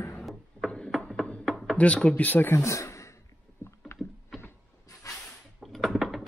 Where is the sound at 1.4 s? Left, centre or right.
Centre.